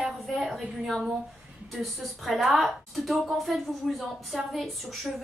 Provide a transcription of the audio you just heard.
Servais régulièrement de ce spray là. Donc en fait vous vous en servez sur cheveux.